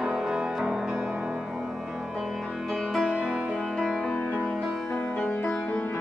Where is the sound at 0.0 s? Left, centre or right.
Centre.